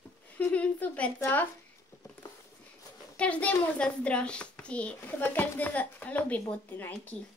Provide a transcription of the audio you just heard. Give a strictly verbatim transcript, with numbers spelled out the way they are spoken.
Super, co? Każdemu zazdrości. Chyba każdy za- lubi buty Nike.